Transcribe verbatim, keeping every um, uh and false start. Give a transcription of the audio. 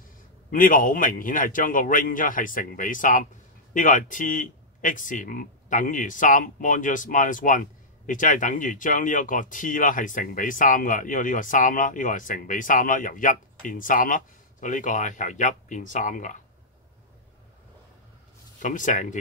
咁呢個好明顯係將個 range 係乘比三，呢個係 t x 等於三 modulus minus one，亦即係等於將呢一個 t 啦係乘比三噶，因為呢個三啦，呢個係乘比三啦，由一變三啦，所以呢個係由一變三噶。咁成條。